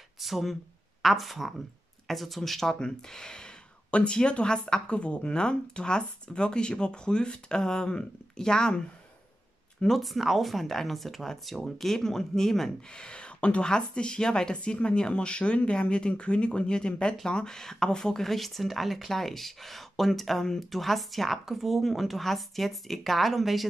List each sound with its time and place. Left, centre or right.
0.2 s speech: centre
9.9 s speech: centre
12.9 s speech: left; by 23.6 s centre